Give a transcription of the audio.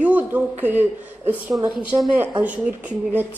Donc si on n'arrive jamais à jouer le cumulatif,